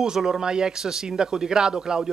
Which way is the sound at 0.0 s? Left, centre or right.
Centre.